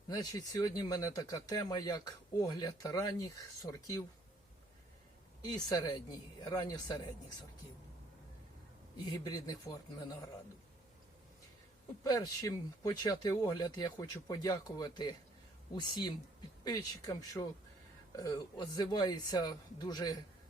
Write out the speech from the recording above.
Значить, сьогодні в мене така тема, як огляд ранніх сортів і середніх, ранньо-середніх сортів і гібридних форм винограду. Ну, перш чим почати огляд, я хочу подякувати усім підписчикам, що отзиваються дуже.